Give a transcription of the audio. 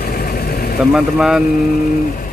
Teman-teman.